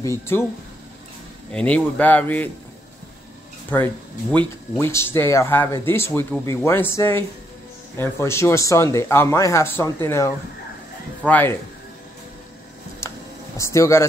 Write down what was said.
Be 2, and it will vary per week which day I'll have it. This week will be Wednesday, and for sure Sunday. I might have something else Friday. I still gotta